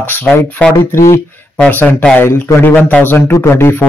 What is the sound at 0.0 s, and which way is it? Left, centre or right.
Speech, left.